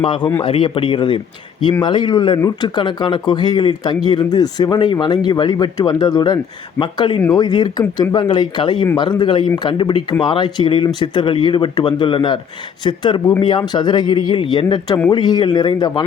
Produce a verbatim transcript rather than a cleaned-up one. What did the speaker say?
ஆகவும் அறியப்படுகிறது. இம்மலையில் உள்ள நூற்றுக்கணக்கான குகைகளில் தங்கியிருந்து சிவனை வணங்கி வழிபட்டு வந்ததுடன் மக்களின் நோய் தீர்க்கும் துன்பங்களை களையும் மருந்துகளையும் கண்டுபிடிக்கும் ஆராய்ச்சிகளிலும் சித்தர்கள் ஈடுபட்டு வந்துள்ளனர். சித்தர் பூமியாம் சதுரகிரியில் எண்ணற்ற மூலிகைகள் நிறைந்த வன.